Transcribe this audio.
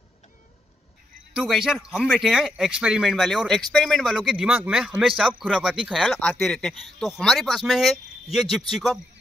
तो गाइस यार हम बैठे हैं एक्सपेरिमेंट वाले, और एक्सपेरिमेंट वालों के दिमाग में हमेशा खुरापाती ख्याल आते रहते हैं। तो हमारे पास में है ये जिप्सी का।